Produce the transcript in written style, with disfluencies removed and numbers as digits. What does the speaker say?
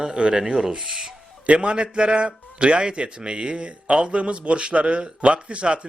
öğreniyoruz. Emanetlere riayet etmeyi, aldığımız borçları vakti saatinde